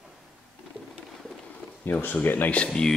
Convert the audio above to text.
You also get nice views.